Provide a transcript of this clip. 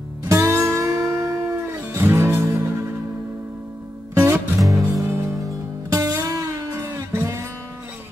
(no speech)